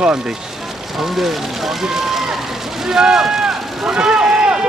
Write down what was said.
안 돼. 가운데.